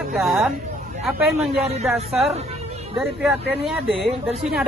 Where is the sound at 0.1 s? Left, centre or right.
Centre.